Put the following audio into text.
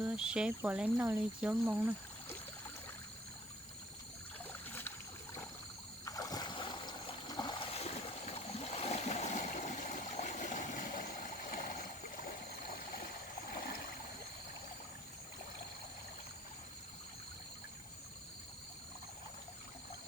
Seb puas laib noj li cuab moo na.